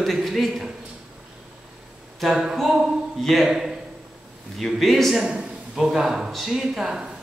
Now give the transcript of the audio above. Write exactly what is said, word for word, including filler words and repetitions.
Dekleta. Tako je ljubezen Boga Očeta.